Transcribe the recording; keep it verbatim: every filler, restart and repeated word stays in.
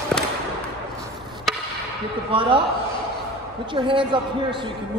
Get the butt up. Put your hands up here so you can move.